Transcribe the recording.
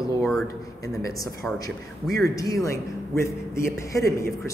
Lord in the midst of hardship. We are dealing with the epitome of Christian.